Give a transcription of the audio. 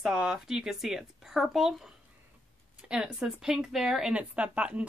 Soft. You can see it's purple and it says pink there, and it's that button.